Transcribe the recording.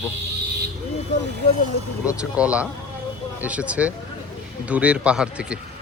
এগুলো হচ্ছে কলা, এসেছে দূরের পাহাড় থেকে।